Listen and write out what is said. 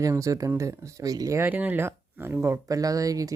Gems കിട്ടുന്നുണ്ട്. വലിയ കാര്യമൊന്നുമില്ല, എന്നാലും കുഴപ്പമില്ലാത്ത രീതിയിൽ.